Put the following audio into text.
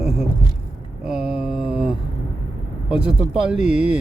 어쨌든 빨리.